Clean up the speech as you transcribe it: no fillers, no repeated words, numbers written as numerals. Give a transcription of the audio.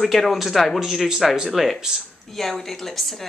We get on today. What did you do today? Was it lips? Yeah, we did lips today.